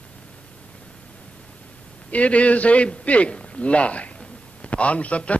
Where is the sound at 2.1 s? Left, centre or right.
Left.